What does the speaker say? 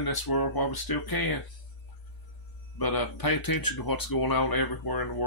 In this world while we still can. But pay attention to what's going on everywhere in the world.